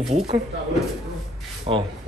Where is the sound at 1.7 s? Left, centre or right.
Centre.